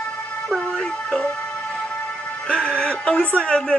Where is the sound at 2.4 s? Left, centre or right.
Centre.